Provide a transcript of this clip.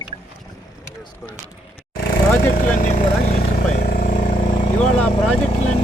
ప్రాజెక్టులన్నీ కూడా నిలిచిపోయాయి. ఇవాళ ఆ ప్రాజెక్టులన్నీ.